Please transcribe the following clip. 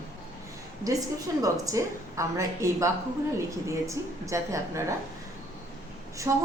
Description বক্সে আমরা এই বাক্যগুলো লিখে দিয়েছি, যাতে আপনারা সহজ।